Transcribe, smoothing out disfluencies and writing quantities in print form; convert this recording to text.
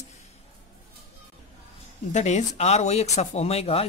That is Ryx of omega.